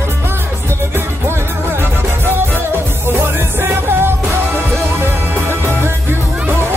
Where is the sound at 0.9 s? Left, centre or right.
Right.